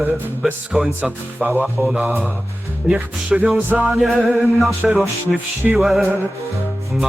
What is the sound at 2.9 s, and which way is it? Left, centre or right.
Speech, centre.